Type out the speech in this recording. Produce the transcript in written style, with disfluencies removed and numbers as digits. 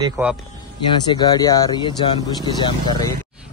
देखो आप, यहाँ से गाड़ी आ रही है, जानबूझ के जाम कर रही है।